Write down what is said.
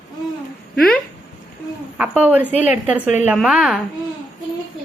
ம், அப்பா ஒரு சீலை எடுத்து தர சொல்லிடலாமா?